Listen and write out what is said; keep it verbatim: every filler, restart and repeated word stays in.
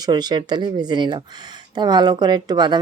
সরিষার তেলে ভেজে নিলাম। তা ভালো করে একটু বাদামি।